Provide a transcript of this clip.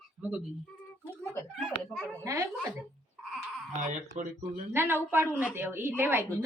મૂકી દઈએ. મૂકી દે, મૂકી દે, પકડવું. હા, મૂકી દે. હા, એક પડીકું લે. ના ના, ઉપાડવું નથી હવે, ઈ લેવાય ગયું.